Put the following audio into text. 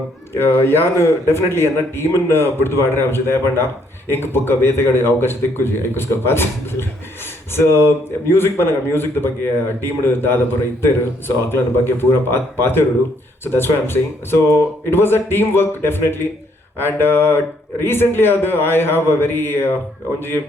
ಯಾನ್ ಡೆಫಿನೆಟ್ಲಿ ಎನ್ನ ಟೀಮನ್ನ ಬಿಡ್ದು ಬಾಡ್ರೆ ಅಂಶ ದಯಪಂಡ ಎಂಕ್ ಬೊಕ್ಕ ಬೇತೆಗಡೆ ಅವಕಾಶ ತಿಕ್ಕುಜಿ, ಐಕೋಸ್ಕರ ಪಾತ್ರ. ಸೊ ಮ್ಯೂಸಿಕ್ ಪನಗ ಮ್ಯೂಸಿಕ್ ಬಗ್ಗೆ ಟೀಮ್ ದಾದ ಪೂರ ಇತ್ತೆರು. ಸೊ ಅಕ್ಲನ ಬಗ್ಗೆ ಪೂರ ಪಾತೆರುಡು. So that's why I'm saying. So it was a team work definitely. And recently ಅದು I have a very ಒಂಜಿ.